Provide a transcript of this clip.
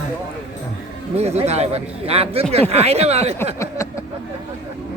มือสุดท้ายมันขาดทุนก็ขายได้มาเลย